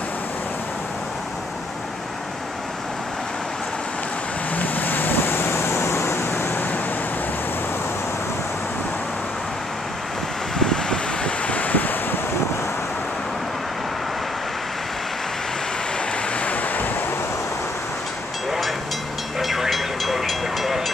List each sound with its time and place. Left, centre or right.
4.6 s vehicle: left
10.6 s vehicle: centre
11.4 s wind: left
16.3 s waves: left
19.4 s vehicle: centre